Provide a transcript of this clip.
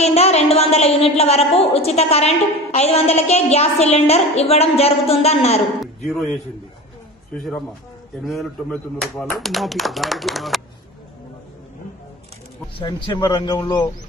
కింద 200 యూనిట్ల వరకు ఉచిత కరెంట్, 500కే గ్యాస్ సిలిండర్ ఇవ్వడం జరుగుతుందన్నారు. జీరో చేసింది చూసిరమ్మా, 899 రూపాయలు దానికి. సంక్షేమ రంగంలో.